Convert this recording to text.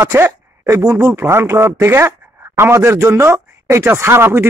আছে। এই বুলবুল fan club থেকে আমাদের জন্য এইটা সারা পৃথিবী।